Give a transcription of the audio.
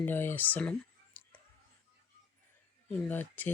Enjoy చేస్తున్నాం. ఇంకా వచ్చి.